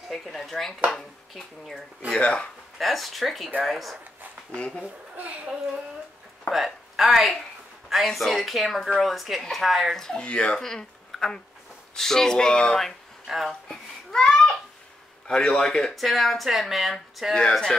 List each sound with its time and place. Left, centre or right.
0.1 s speech: centre
2.1 s speech: centre
2.8 s speech: centre
4.6 s speech: centre
5.1 s a child's voice: right
6.5 s speech: centre
9.9 s speech: centre
10.6 s speech: centre
12.8 s speech: centre
13.7 s babbling: centre
15.2 s speech: centre
15.9 s speech: centre
17.4 s speech: centre